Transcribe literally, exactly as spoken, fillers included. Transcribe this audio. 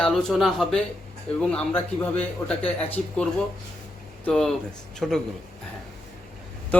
আলোচনা হবে এবং আমরা কিভাবে ওটাকে অ্যাচিভ করব। তো ছোট করে। হ্যাঁ। তো।